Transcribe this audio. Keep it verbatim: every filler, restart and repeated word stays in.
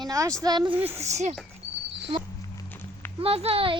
Yani ağaçlarınız bir şey. Manzara.